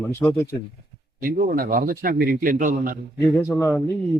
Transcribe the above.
మనిషిలోకి వచ్చింది. ఎన్ని రోజులు ఉన్నారు వరద వచ్చినాక? మీరు ఇంట్లో ఎన్ని రోజులు ఉన్నారు? 3 డేస్ ఉన్నామండి. ఈ